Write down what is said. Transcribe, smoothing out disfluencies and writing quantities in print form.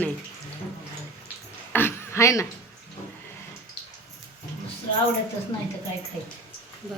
नाही आहे ना? दुसरं आवडतच नाही तर काय खायचं?